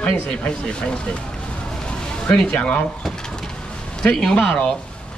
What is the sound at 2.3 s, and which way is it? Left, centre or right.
Speech, centre.